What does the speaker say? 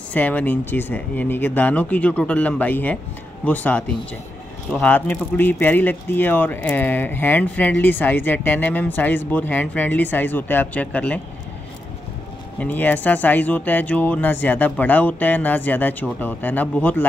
7 inches है, यानी कि दानों की जो टोटल लंबाई है वो 7 इंच है। तो हाथ में पकड़ी प्यारी लगती है और hand friendly size है। 10 mm साइज़ बहुत hand friendly size होता है, आप चेक कर लें। यानी ये ऐसा साइज़ होता है जो ना ज़्यादा बड़ा होता है ना ज़्यादा छोटा होता है, ना बहुत।